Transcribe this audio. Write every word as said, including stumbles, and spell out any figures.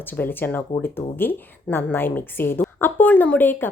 കുറച്ച് വെളിച്ചെണ്ണ കൂടി തൂകി നന്നായി മിക്സ് ചെയ്തു. അപ്പോൾ നമ്മുടെ.